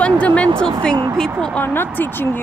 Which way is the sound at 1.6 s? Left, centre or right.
Left.